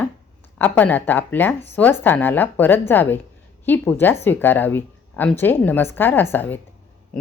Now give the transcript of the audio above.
आपण आता आपल्या स्वस्थानाला परत जावे. ही पूजा स्वीकारावी. आमचे नमस्कार असावेत.